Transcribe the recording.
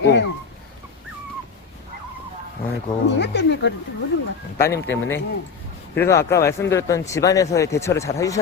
예. 아이고. 이것 때문에 그런 것 같아요. 따님 때문에. 예. 그래서 아까 말씀드렸던 집안에서의 대처를 잘 해주셔야.